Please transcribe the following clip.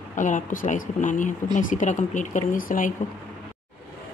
अगर आपको सिलाई इसको बनानी है तो। मैं इसी तरह कंप्लीट करूँगी सिलाई को।